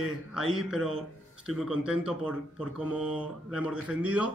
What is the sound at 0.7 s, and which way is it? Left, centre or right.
Speech, right.